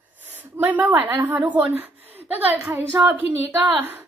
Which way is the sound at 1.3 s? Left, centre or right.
Right.